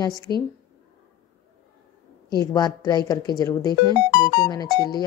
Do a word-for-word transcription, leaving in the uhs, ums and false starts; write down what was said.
Ice cream. एक बार try करके ज़रूर देखें। देखिए मैंने छील लिया।